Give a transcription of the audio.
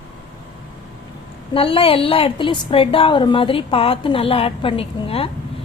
நல்லா எல்லா இடத்துலையும் ஸ்ப்ரெட் ஆகிற மாதிரி பார்த்து நல்லா ஆட் பண்ணிக்கோங்க.